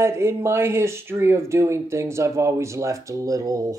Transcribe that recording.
In my history of doing things, I've always left a little